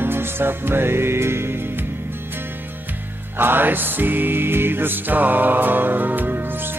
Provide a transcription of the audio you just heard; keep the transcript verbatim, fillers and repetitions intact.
Have made. I see the stars.